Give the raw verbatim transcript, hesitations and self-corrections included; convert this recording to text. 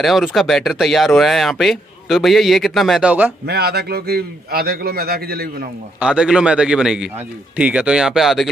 और उसका बैटर तैयार हो रहा है यहाँ पे। तो भैया ये कितना मैदा होगा? मैं आधा किलो की आधा किलो मैदा की जलेबी बनाऊंगा। आधा किलो मैदा की बनेगी। हाँ जी। ठीक है, तो यहाँ पे आधा किलो।